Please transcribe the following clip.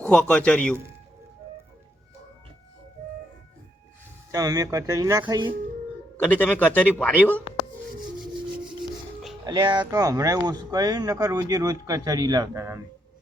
ખો કચરિયું. ચમ અમે કચરી ના ખાઈએ? કદી તમે કચરી પાડી હો? એટલે આ તો હમણાં ઓછું કર્યું, નકર રોજે રોજ કચરી લાવતા તમે.